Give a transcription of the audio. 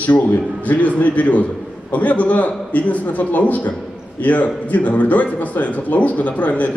Пчелы, железные березы. А у меня была единственная фотоловушка. Я Дина говорю, давайте поставим фотоловушку, направим на эту.